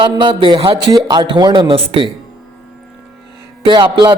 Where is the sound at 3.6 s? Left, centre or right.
Right.